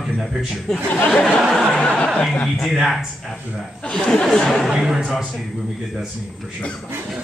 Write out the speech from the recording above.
In that picture. And we did act after that. So we were intoxicated when we did that scene, for sure.